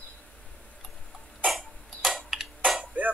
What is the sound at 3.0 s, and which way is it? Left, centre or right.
Music, right.